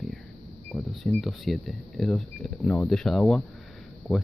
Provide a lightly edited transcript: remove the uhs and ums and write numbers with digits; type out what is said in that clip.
407. Eso es una botella de agua. Cuesta.